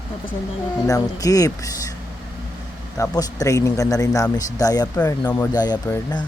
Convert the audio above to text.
Tapos ng diaper. Ng keeps. Tapos training ka na rin namin sa diaper. No more diaper na.